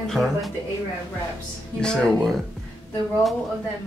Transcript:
Huh? Like the Arab raps. You said what? The role of that.